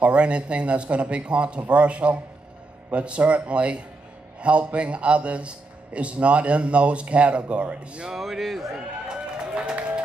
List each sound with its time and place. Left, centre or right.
0.0 s a man's voice: right
8.2 s speech: centre
8.7 s a sound: right